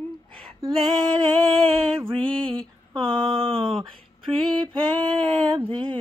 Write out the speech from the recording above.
Let every heart prepare.